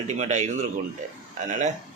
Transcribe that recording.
அல்டிமேட்டாக இருந்திருக்குன்ட்டு. அதனால்.